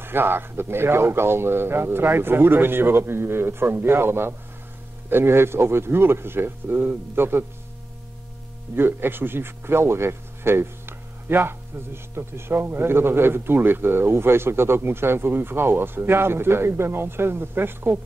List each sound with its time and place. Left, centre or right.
0.0 s speech: right
8.7 s speech: right